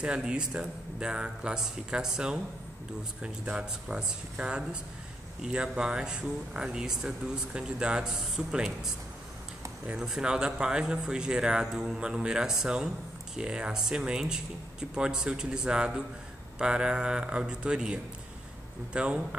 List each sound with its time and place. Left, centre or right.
0.0 s speech: centre